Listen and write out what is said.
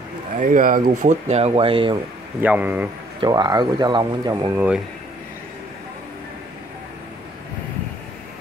Để GoFood quay vòng chỗ ở của cháu Long cho mọi người.